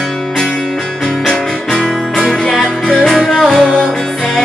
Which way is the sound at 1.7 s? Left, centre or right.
Centre.